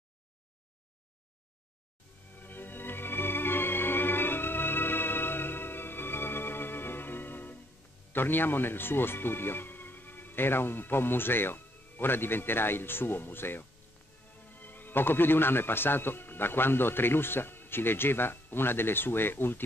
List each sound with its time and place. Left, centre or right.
2.3 s music: left
8.1 s a man's voice: left